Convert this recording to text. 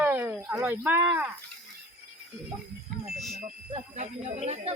อร่อยมาก